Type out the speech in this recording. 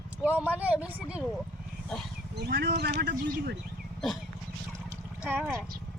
ও মানে এবিসিডি ও। ও মানে ও ব্যাপারটা বুঝতে পারি। হ্যাঁ হ্যাঁ।